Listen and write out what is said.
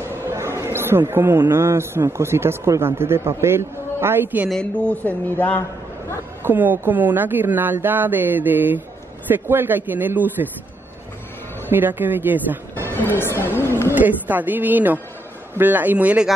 Son como unas cositas colgantes de papel. Ay, tiene luces, mira. Como una guirnalda de... Se cuelga y tiene luces. Mira qué belleza. Pero está divino. Está divino. Y muy elegante.